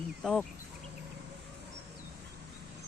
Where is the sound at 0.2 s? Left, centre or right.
Centre.